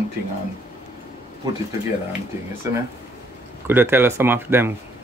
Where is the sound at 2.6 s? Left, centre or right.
Centre.